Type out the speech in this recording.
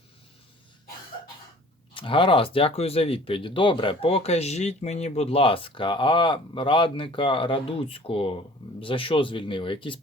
Гаразд, дякую за відповіді. Добре, покажіть мені, будь ласка, а радника Радуцького за що звільнили? Якісь